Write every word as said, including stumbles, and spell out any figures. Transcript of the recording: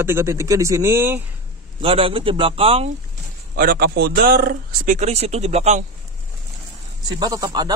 Tiga titiknya di sini, nggak ada grid di belakang, ada cup holder, speaker di situ di belakang. Seatbelt tetap ada.